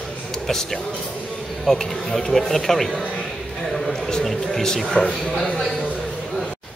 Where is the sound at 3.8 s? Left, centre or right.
Centre.